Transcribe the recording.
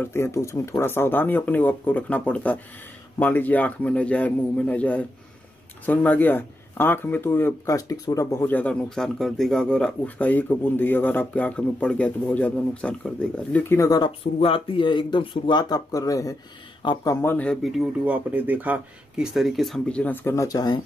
करते हैं तो उसमें थोड़ा सावधानी अपने आप को रखना पड़ता है। मान लीजिए आँख में न जाए, मुंह में न जाए, समझ में आ गया। आँख में तो ये कास्टिक सोडा बहुत ज़्यादा नुकसान कर देगा, अगर उसका एक बूंद ही अगर आपके आँख में पड़ गया तो बहुत ज़्यादा नुकसान कर देगा। लेकिन अगर आप शुरुआती है, एकदम शुरुआत आप कर रहे हैं, आपका मन है, वीडियो वीडियो आपने देखा कि इस तरीके से हम बिजनेस करना चाहें।